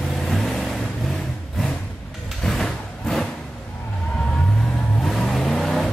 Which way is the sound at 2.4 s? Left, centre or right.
Centre.